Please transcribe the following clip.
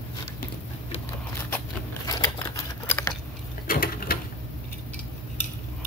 (no speech)